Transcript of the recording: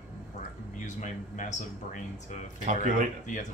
Use my massive brain to figure Calculate. out. Yeah, to